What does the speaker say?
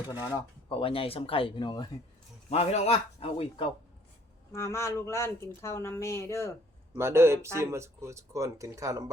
ເພິ່ນວ່າເນາະ ເພາະວ່າໃຫຍ່ສ່ຳໄຂ່ພີ່ນ້ອງເອີຍ. ມາພີ່ນ້ອງມາ ເອົາ ອຸ້ຍ ເກົາ ມາ ມາລູກຫຼານກິນເຂົ້ານຳແມ່ເດີ. ມາເດີ FC ມາສຸຂູສຸຄົນ ກິນເຂົ້ານຳບ